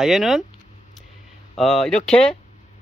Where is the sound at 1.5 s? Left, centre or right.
Centre.